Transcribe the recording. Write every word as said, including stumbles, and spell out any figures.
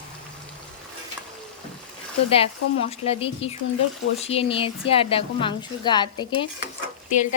তো দেখো মশলা দিয়ে কি সুন্দর কষিয়ে নিয়েছি। আর দেখো মাংসের গা থেকে তেলটা।